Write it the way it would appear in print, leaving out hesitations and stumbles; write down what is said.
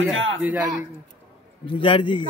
Jujhar जी।